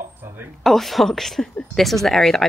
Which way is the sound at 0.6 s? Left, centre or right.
Centre.